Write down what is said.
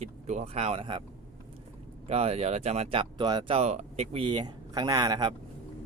คิดดูคร่าวๆนะครับ ก็เดี๋ยวเราจะมาจับตัวเจ้า XV ข้างหน้านะครับ